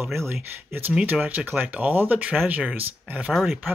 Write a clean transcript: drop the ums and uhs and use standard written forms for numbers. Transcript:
Really, it's me to actually collect all the treasures, and I've already prepped.